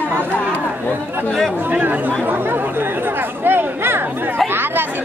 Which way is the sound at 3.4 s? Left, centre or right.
Right.